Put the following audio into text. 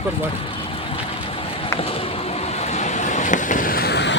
Bye.